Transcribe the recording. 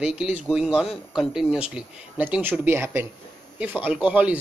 Vehicle is going on continuously, nothing should be happen. If alcohol is